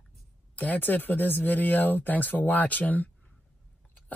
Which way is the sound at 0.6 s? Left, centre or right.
Left.